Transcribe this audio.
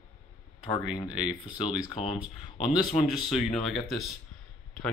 Targeting a facilities comms. On this one, just so you know, I got this tiny